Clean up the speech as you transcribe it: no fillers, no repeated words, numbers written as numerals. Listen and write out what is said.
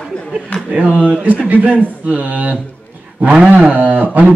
त्यसको डिफ्रेन्स उहाँ अलि।